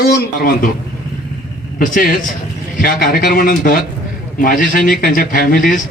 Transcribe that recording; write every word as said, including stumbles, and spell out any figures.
मानतो. तसेच ह्या कार्यक्रमानंतर माजी सैनिक, त्यांच्या फॅमिलीज.